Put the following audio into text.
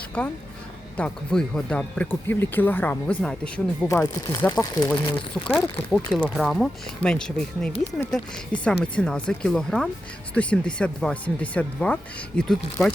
Так, вигода при купівлі кілограму. Ви знаєте, що у них бувають такі запаковані ось цукерки по кілограму, менше ви їх не візьмете. І саме ціна за кілограм 172,72. І тут, бачите,